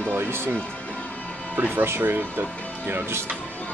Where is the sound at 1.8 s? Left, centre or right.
Right.